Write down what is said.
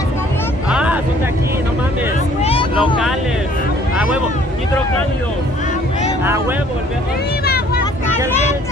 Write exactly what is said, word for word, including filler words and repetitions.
Ah, son de aquí, no mames. Locales. A huevo. Hidrocálido. A huevo, el mejor. ¡Viva Aguascalientes!